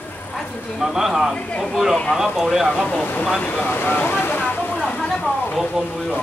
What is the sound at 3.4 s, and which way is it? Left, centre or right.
Speech, left.